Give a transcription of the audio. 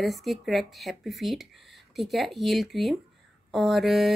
की crack happy feet, ठीक है, हील क्रीम। और।